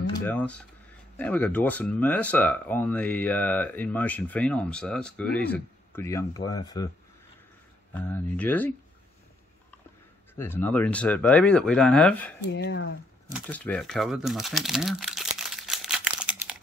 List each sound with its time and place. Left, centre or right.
0.2 s speech: centre
7.9 s speech: centre
10.3 s speech: centre
12.4 s speech: left
13.3 s crumpling: centre